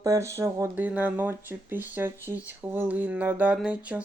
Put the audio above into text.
Перша година ночі 56 хвилин. На даний час.